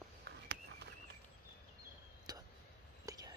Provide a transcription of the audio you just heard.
Toi, dégage.